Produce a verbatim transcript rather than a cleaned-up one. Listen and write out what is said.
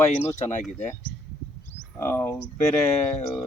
ಇನ್ನೂ ಚೆನ್ನಾಗಿದೆ. ಆ, ಬೇರೆ.